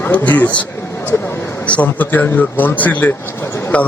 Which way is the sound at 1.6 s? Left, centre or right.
Left.